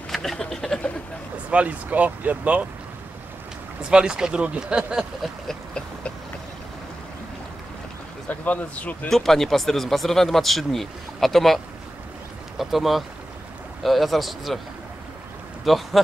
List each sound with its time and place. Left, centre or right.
0.1 s a sound: centre
1.5 s speech: right
3.9 s speech: centre
8.3 s speech: left
9.1 s speech: centre
15.6 s speech: centre